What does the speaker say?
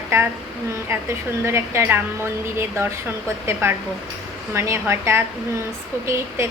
হঠাৎ এত সুন্দর একটা রাম মন্দিরে দর্শন করতে পারবো, মানে হঠাৎ স্কুটিতে।